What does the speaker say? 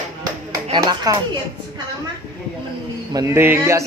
Enakan. Sakit, sekarang mah mending. Mending biasa.